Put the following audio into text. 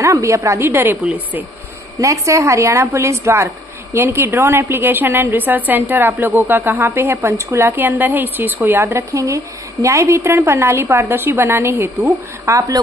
ना, भी अपराधी डरे पुलिस से। नेक्स्ट है हरियाणा पुलिस डार्क यानी कि drone application and research centre आप लोगों का कहाँ पे है? पंचकुला के अंदर है, इस चीज को याद रखेंगे। न्याय वितरण प्रणाली पारदर्शी बनाने हेतु आप लोगों